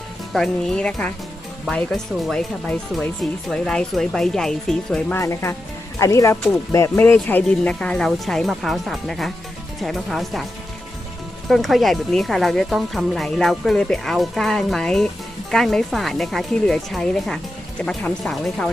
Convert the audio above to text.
ตอนนี้นะคะ ใบก็สวยค่ะ ใบสวยสีสวยลายสวยใบใหญ่สีสวยมากนะคะ อันนี้เราปลูกแบบไม่ได้ใช้ดินนะคะ เราใช้มะพร้าวสับนะคะ ใช้มะพร้าวสับ ต้นเขาใหญ่แบบนี้ค่ะ เราจะต้องทำไหลเราก็เลยไปเอาก้านไม้ฝาดนะคะ ที่เหลือใช้นะคะ จะมาทำเสาให้เขา